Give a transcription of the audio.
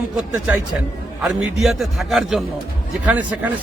করতে চাইছেন আর মিডিয়াতে থাকার জন্য যেখানে সেখানে।